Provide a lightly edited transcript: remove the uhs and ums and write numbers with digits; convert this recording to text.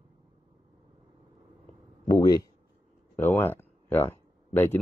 Bugi, đúng không ạ? Rồi, đây chính.